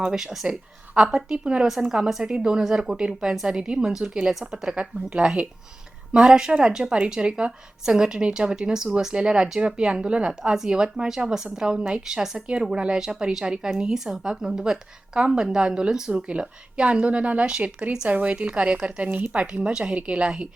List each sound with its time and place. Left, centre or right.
0.1 s a woman's voice: centre
18.1 s speech: right
19.0 s speech: right
19.3 s speech: right